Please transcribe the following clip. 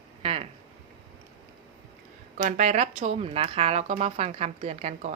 ก่อนไปรับชมนะคะ เราก็มาฟังคำเตือนกันก่อน